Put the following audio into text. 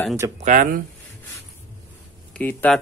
Ancepkan, kita.